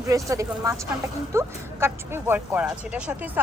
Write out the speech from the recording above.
ড্রেসটা দেখুন, মাঝখানটা কিন্তু কাটচুপি ওয়ার্ক করা আছে। এটার সাথে।